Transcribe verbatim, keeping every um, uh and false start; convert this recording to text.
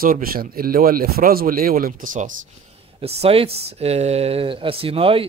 Absorption اللي هو الافراز والايه والامتصاص. ال sites آه acini.